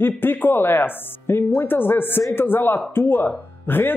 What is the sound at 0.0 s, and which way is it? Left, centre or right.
Speech, left.